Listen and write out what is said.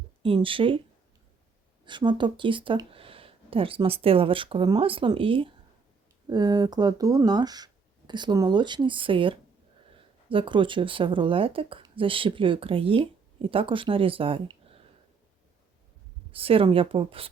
Інший шматок тіста теж змастила вершковим маслом і кладу наш кисломолочний сир. Закручую все в рулетик, защіплюю краї і також нарізаю. Сиром я